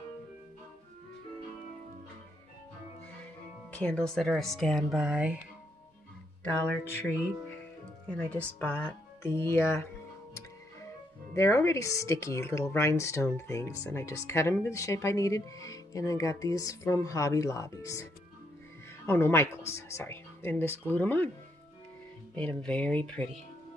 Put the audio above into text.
Candles that are a standby, Dollar Tree, and I just bought the, they're already sticky little rhinestone things, and I just cut them into the shape I needed, and then got these from Hobby Lobby's. Oh no, Michael's, sorry. And just glued them on. Made them very pretty.